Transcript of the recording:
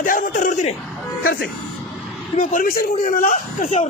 ಯಾರು ಬರ್ತಾರೆ ನೋಡ್ತೀನಿ, ಕರ್ಸಿ. ನಿಮಗೆ ಪರ್ಮಿಷನ್ ಕೊಟ್ಟಿದ್ದಾನಲ್ಲ, ಕರ್ಸಿ ಅವ್ರು.